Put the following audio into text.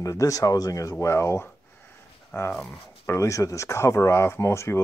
This housing as well. But at least with this cover off, most people